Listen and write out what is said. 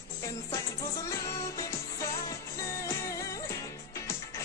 In fact, it was a little bit frightening.